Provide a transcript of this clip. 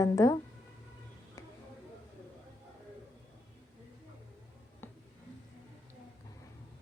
ಅಂದು.